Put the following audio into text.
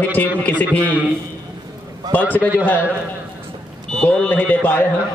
Team किसी भी पक्ष में जो है गोल नहीं दे पाए हैं।